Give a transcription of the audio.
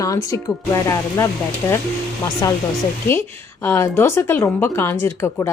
Nonstick குக்வேராக இருந்தால் better. மசால் தோசைக்கு தோசைக்கல் ரொம்ப காஞ்சிருக்கக்கூடாது.